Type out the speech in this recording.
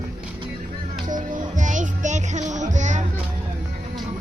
চলুন গাইস, দেখানো যাক।